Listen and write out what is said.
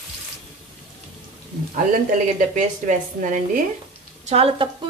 అల్లం తెల్లగడ్డ పేస్ట్ వేస్తున్నానండి. చాలా తక్కువ.